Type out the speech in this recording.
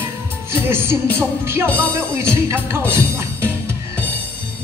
这个心脏跳到欲为喙孔哭出来。